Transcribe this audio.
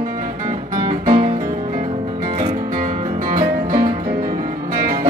(no speech)